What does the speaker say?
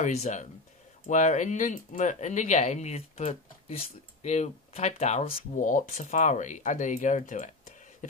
Zone, where in the game you type down Warp Safari and then you go into it.